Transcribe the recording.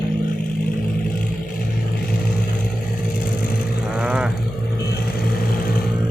Nah.